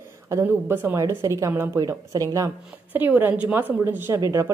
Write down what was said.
அது வந்து உப்பசமாயிடும், செரிக்காமலாம் போயிடும். சரிங்களா? சரி, ஒரு 5 மாதம் முடிஞ்சிச்சு அப்படின்றப்ப.